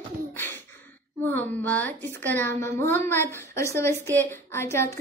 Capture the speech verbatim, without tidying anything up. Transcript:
मोहम्मद, इसका नाम है मोहम्मद। और सब इसके आजाद।